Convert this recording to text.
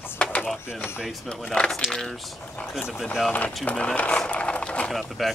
I walked in the basement, went downstairs, couldn't have been down there 2 minutes. Looking out the back.